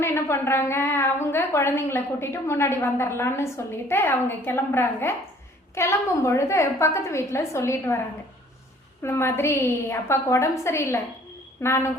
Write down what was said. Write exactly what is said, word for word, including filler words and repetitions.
என்ன பண்ணுறாங்க, அவங்க குழந்தைங்கள கூட்டிகிட்டு முன்னாடி வந்துடலான்னு சொல்லிட்டு அவங்க கிளம்புறாங்க. கிளம்பும் பொழுது பக்கத்து வீட்டில் சொல்லிட்டு வராங்க, இந்த மாதிரி அப்பாவுக்கு உடம்பு சரியில்லை, நானும்.